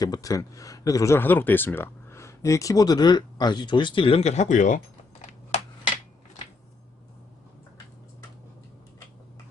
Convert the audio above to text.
버튼 이렇게 조절하도록 되어 있습니다. 이 키보드를, 이 조이스틱을 연결하고요.